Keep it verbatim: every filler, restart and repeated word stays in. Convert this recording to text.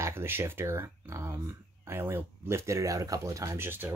Back of the shifter. Um, I only lifted it out a couple of times just to